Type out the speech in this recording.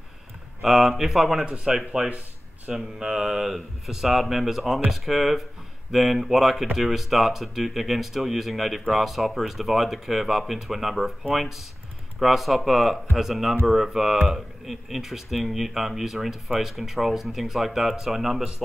If I wanted to say place some facade members on this curve, then what I could do is start to do, again still using native Grasshopper, is divide the curve up into a number of points. Grasshopper has a number of interesting user interface controls and things like that. So a number